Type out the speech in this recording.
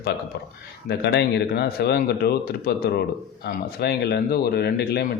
பார்க்க போகிறோம். இந்த கடை எங்கே இருக்குன்னா சிவகங்கை டு திருப்பத்தூர் ரோடு. ஆமாம், சிவகங்கையிலேருந்து ஒரு 2 கிலோமீட்டர்.